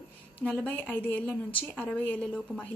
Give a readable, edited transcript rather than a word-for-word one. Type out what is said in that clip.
45 ఏళ్ల నుంచి 60 ఏళ్లలోపు మహిళలు.